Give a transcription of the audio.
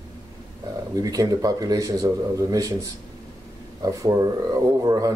We became the populations of the missions for over 100.